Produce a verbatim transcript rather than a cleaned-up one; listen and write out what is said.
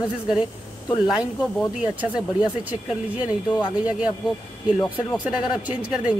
करें तो लाइन को बहुत ही अच्छा से बढ़िया से चेक कर लीजिए, नहीं तो आगे जाके आपको ये लॉकसेट वॉकसेट अगर आप चेंज कर देंगे।